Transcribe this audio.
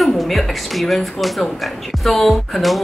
因为我没有 experience 过这种感觉，so 可能。